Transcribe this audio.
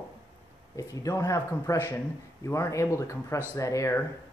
If you don't have compression, you aren't able to compress that air.